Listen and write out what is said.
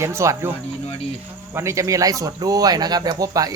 ห็นสวดอยู่ นัวดีนัวดี วันนี้จะมีไลฟ์สดด้วยนะครับ เดี๋ยวพบปะ